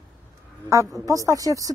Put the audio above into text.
A postaw się w